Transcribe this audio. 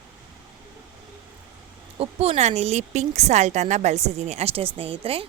ಉಪ್ಪು ನಾನಿಲ್ಲಿ ಪಿಂಕ್ ಸಾಲ್ಟನ್ನು ಬಳಸಿದ್ದೀನಿ ಅಷ್ಟೇ ಸ್ನೇಹಿತರೆ.